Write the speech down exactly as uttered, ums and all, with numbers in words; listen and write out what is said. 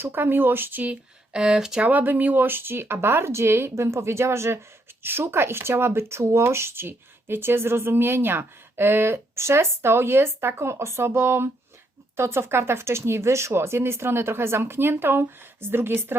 Szuka miłości, e, chciałaby miłości, a bardziej bym powiedziała, że szuka i chciałaby czułości, wiecie, zrozumienia. E, przez to jest taką osobą, to co w kartach wcześniej wyszło, z jednej strony trochę zamkniętą, z drugiej strony